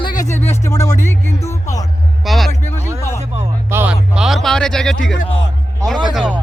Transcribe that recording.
লেগেছে বেস্ট মোটামুটি, কিন্তু পাওয়ার। পাওয়ার। পাওয়ার পাওয়ার পাওয়ারের জায়গায় ঠিক আছে, কোনো কথা।